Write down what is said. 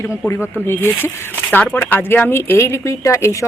এরকম পরিবর্তন হয়ে গিয়েছে। তারপর আজকে আমি এই লিকুইডটা এইসব।